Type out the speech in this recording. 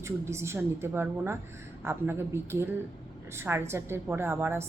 কিছু ডিসিশান নিতে পারবো না, আপনাকে বিকেল 4:30-এর পরে আবার।